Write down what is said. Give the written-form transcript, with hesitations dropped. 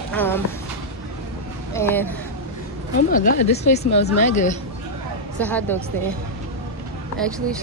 And oh my god, this place smells mega. It's a hot dog stand. Actually,